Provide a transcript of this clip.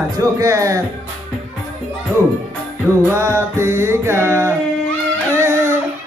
Joget. Tuh, dua, tiga.